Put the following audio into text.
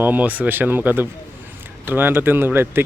മോമോസ്. പക്ഷേ നമുക്കത് ട്രിവാൻഡ്രത്തിൽ നിന്ന് ഇവിടെ.